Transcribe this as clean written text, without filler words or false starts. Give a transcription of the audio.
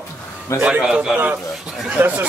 Eli tässä.